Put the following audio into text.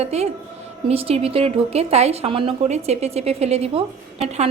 যাতে মিষ্টির ভিতরে ঢোকে, তাই সামান্য করে চেপে চেপে ফেলে দিব। ঠান্ডা।